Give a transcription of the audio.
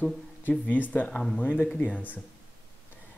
De vista a mãe da criança.